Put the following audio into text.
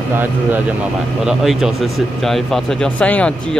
来支持大家麻烦，我的21944将于发车将3样机。